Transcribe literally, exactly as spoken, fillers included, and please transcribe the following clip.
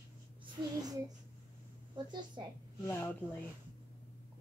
Sneezes. What's it say? Loudly.